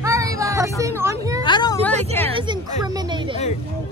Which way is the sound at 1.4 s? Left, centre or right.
Centre.